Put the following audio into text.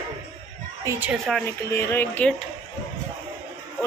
पीछे से आने के लिए एक गेट।